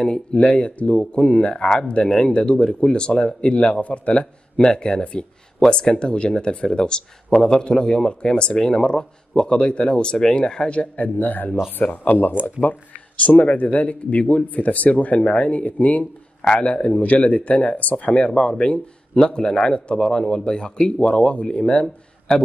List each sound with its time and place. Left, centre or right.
0.0 s speech: left
3.8 s speech: left
11.0 s speech: left
16.6 s speech: left
17.0 s speech: left
18.3 s speech: left
22.3 s speech: centre